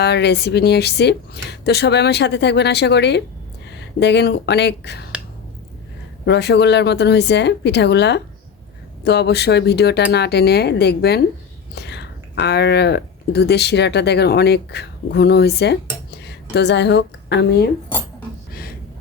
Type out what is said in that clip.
Recipe নিয়ে এসেছি। তো সবাই আমার সাথে থাকবেন আশা করি। দেখেন অনেক রসগোল্লার মতন হয়েছে পিঠাগুলা। তো অবশ্যই ভিডিওটা না টেনে দেখবেন। আর দুধের শিরাটা দেখেন অনেক ঘন হয়েছে। তো যাই হোক, আমি।